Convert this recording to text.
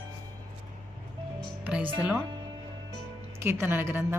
Praise the Lord. కీర్తనల గ్రంథం.